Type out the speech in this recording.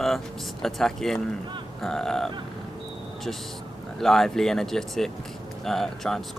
Attacking, just lively, energetic, trying to score.